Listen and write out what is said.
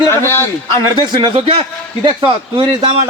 আমি আনার দেখছি না তোকে। কি দেখছ তুই? জামা।